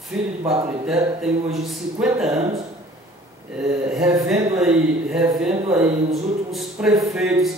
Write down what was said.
Filho de Baturité, tenho hoje 50 anos, revendo aí os últimos prefeitos.